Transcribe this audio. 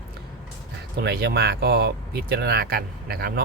ตรงไหนจะมาก็พิจารณากันนะครับเนาะ